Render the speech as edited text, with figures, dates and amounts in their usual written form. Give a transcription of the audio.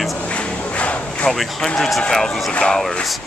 Probably hundreds of thousands of dollars.